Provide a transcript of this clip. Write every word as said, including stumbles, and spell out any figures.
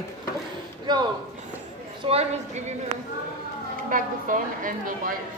No, Soren was giving her back the phone and the light.